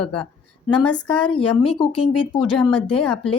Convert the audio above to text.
बघा. नमस्कार, yummy cooking with पूजामध्ये आपले.